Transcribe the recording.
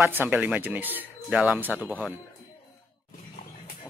4-5 jenis dalam satu pohon.